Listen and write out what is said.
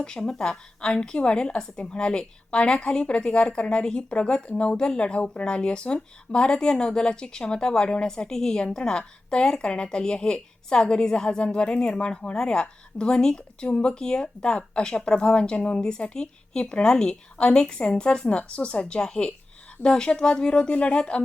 क्षमता आणखी वाढेल, असं ते म्हणाले. पाण्याखाली प्रतिकार करणारी ही प्रगत नौदल लढाऊ प्रणाली असून भारतीय नौदलाची क्षमता वाढवण्यासाठी ही यंत्रणा तयार करण्यात आली आहे. सागरी जहाजांद्वारे निर्माण होणाऱ्या ध्वनिक, चुंबकीय दाब अशा प्रभावांच्या नोंदीसाठी ही प्रणाली अनेक सेन्सर्सनं सुसज्ज आहे. दहशतवाद विरोधी लढ्यात.